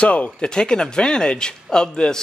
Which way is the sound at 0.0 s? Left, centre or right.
Left.